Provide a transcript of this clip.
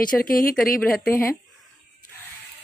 Nature के ही करीब रहते हैं।